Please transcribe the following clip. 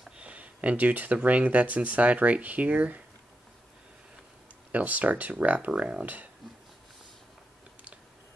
And due to the ring that's inside right here, it'll start to wrap around.